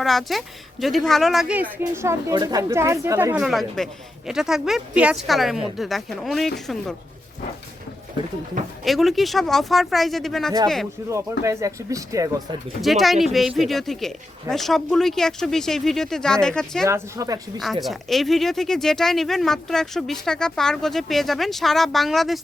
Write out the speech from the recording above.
আছে। যদি ভালো লাগে স্ক্রিনশট দিয়ে নেবেন, ওটা থাকবে পেঁয়াজ যার যেটা ভালো কালারের ভিতরে। লাগবে। এটা থাকবে পেঁয়াজ কালারের মধ্যে, দেখেন অনেক সুন্দর। এগুলো কি সব অফার প্রাইসে দিবেন আজকে? হ্যাঁ আপু, শুধু অফার প্রাইস 120 টাকা গজ থাকবে, শুধুমাত্র যেটাই নিবে এই 120 টাকা। ভিডিও থেকে ভাই, সবগুলোই কি 120 এই ভিডিওতে যা দেখাচ্ছেন? হ্যাঁ, যা আছে সব 120 টাকা। আচ্ছা, এই ভিডিও থেকে যেটাই নেবেন মাত্র 120 টাকা পার গজে পেয়ে যাবেন সারা বাংলাদেশ।